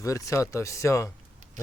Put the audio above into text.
Дверцята вся.